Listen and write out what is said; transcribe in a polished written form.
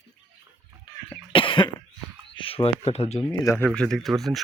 1.25 কাঠা জমি, আশেপাশে দেখতে পাচ্ছেন।